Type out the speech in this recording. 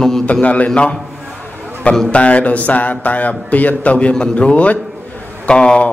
នំតងលឯណោះ ប៉ុន្តែដោយសារតែអាពាធទៅវាមិនរួចក៏។